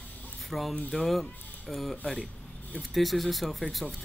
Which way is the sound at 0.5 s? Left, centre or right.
Centre.